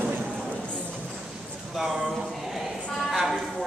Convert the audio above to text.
Hello. Happy